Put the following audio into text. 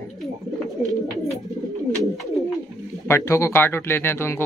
पट्ठों को काट उठ लेते हैं तो उनको।